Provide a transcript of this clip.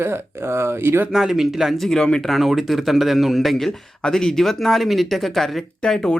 24 മിനിറ്റിൽ 5 കിലോമീറ്ററാണ് ഓടി തീർത്തേണ്ടതെന്നുണ്ടെങ്കിൽ അതിൽ 24 മിനിറ്റൊക്കെ കറക്റ്റായിട്ട് ഓടി.